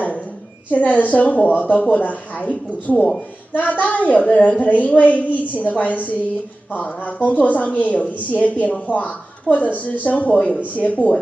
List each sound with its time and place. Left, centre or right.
0.7 s a woman's voice: left